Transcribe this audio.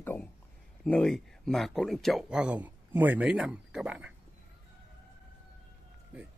Cổng nơi mà có những chậu hoa hồng mười mấy năm các bạn ạ.